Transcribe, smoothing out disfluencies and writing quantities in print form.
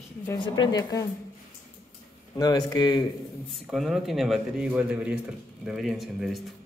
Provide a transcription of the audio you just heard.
Pero se prende acá. No, es que cuando no tiene batería igual debería encender esto.